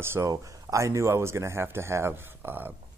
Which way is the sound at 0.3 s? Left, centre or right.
Right.